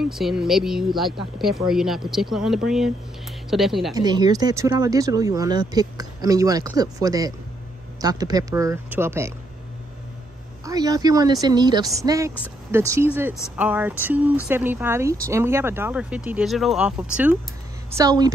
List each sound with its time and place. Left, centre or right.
0.1 s speech: centre
3.9 s speech: centre
10.6 s speech: centre